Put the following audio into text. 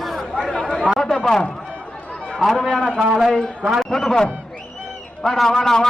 அருமையான காலை காலை. வாடா வாடா.